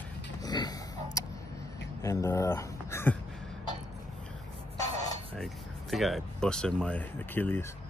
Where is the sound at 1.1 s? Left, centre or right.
Centre.